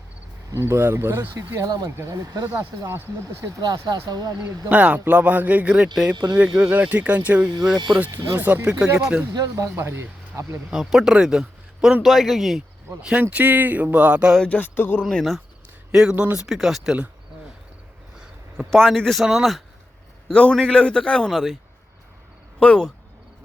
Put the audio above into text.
बर बर खरंच शेती ह्याला म्हणतात आणि खरंच असं असलं तर क्षेत्र असं असावं आणि एकदम. नाही, आपला भागही ग्रेट आहे, पण वेगवेगळ्या ठिकाणच्या वेगवेगळ्या परिस्थितीनुसार पिकं घेतले. शेतीच्या बाबतीत हेच भाग भारी आहे आपल्या. हा, पटर इथं. परंतु ऐका की ह्यांची आता जास्त करून आहे ना, एक दोनच पिकं असतील. पाणी दिसना ना, गहू निघल्यावर इथं काय होणार आहे? होय हो.